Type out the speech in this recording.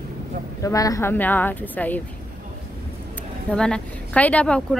Ndio maana hamna watu sasa hivi. Ndio maana kawaida hapa kuna.